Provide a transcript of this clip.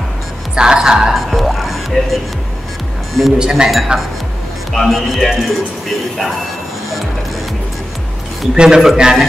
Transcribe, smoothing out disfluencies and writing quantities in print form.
สาขา สาขานิเทศศิลป์ เรียนอยู่ชั้นไหนนะครับ ตอนนี้เรียนอยู่ปีที่3กำลังจะขึ้นปี มีเพื่อนไปฝึกงานไหม